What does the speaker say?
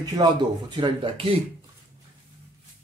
Ventilador, vou tirar ele daqui.